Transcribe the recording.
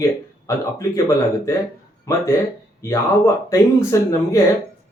ಅದು ಅಪ್ಲಿಕೇಬಲ್ ಆಗುತ್ತೆ, ಮತ್ತೆ ಯಾವ ಟೈಮಿಂಗ್ಸ್ ಅಲ್ಲಿ ನಮಗೆ.